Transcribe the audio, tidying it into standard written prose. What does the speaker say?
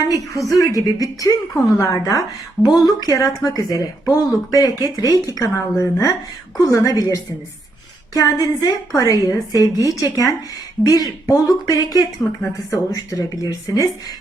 Huzur gibi bütün konularda bolluk yaratmak üzere bolluk, bereket Reiki kanallığını kullanabilirsiniz. Kendinize parayı, sevgiyi çeken bir bolluk bereket mıknatısı oluşturabilirsiniz.